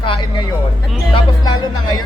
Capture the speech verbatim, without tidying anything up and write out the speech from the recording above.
Kain ngayon. Tapos lalo na ngayon,